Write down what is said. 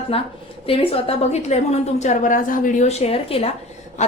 ना, ते मी स्वतः बघितलंय, म्हणून तुमच्याबरोबर आज हा व्हिडिओ शेअर केला.